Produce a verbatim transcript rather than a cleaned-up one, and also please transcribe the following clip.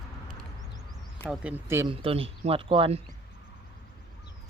เข้าเต็มเต็มๆตัวนี้งวดก่อน